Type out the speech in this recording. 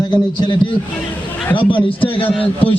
থাকেন এই ছেলেটি। রাব্বানি স্ট্রাইকারের।